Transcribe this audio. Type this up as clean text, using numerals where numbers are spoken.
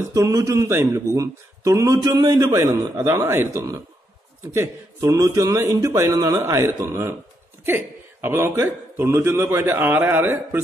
91 ടൈമിൽ പോകും. 91 ഇൻറ്റു 11 അതാണ് 1001. ഓക്കെ, 91 ഇൻറ്റു 11 ആണ് 1001. ഓക്കെ, അപ്പൊ നമുക്ക് 91.66.